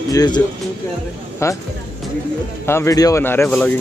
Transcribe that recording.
ये जो हाँ वीडियो बना रहे हैं, ब्लॉगिंग।